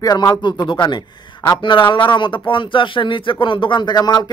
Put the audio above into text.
Pair মাল তুলতো দোকানে। আপনারা আল্লাহর রহমতে 50-এর নিচে কোনো দোকান থেকে মাল।